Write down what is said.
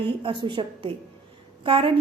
असू शकते, कारण.